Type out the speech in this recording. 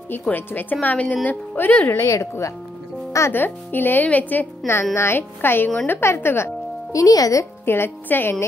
ഈ കുഴച്ചു വെച്ച മാവിൽ നിന്ന് ഒരു ഉരുളയെടുക്കുക. അത് ഇലയിൽ വെച്ച് നന്നായി കൈ കൊണ്ട് പരത്തുക. ഇനി അത് തിളച്ച എണ്ണ.